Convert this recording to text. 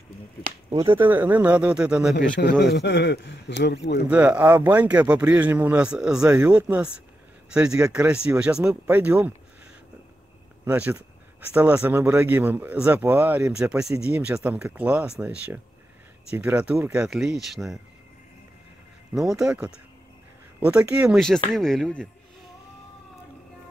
Вот это не надо, вот это на печку. Жаркое. Да, а банька по-прежнему у нас зовет нас. Смотрите, как красиво. Сейчас мы пойдем. Значит, с Таласом Ибрагимом запаримся, посидим. Сейчас там как классно еще. Температурка отличная. Ну вот так вот. Вот такие мы счастливые люди.